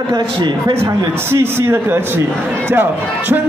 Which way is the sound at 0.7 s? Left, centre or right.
Right.